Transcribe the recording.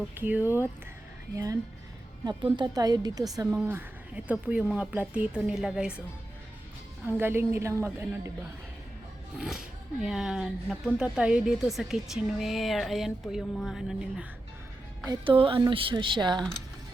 Cute. Ayan. Napunta tayo dito sa mga, ito po yung mga platito nila, guys, oh. Ang galing nilang mag ano, 'di ba? Ayan. Napunta tayo dito sa kitchenware. Ayan po yung mga ano nila. Ito ano siya.